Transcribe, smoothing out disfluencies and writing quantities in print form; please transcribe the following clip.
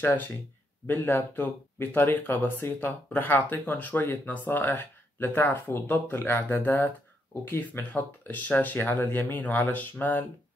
الشاشة باللابتوب بطريقة بسيطة، ورح أعطيكم شوية نصائح لتعرفوا ضبط الإعدادات وكيف بنحط الشاشة على اليمين وعلى الشمال.